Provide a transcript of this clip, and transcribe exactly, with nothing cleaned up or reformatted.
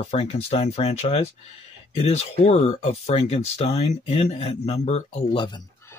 Frankenstein franchise. It is Horror of Frankenstein in at number eleven.